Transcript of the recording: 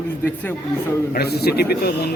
Police দেখছে, police. মানে CCTV তো বন্ধ।